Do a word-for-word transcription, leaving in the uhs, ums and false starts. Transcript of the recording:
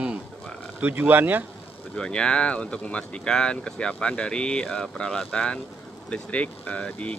Tujuannya? Tujuannya untuk memastikan kesiapan dari uh, peralatan listrik uh, di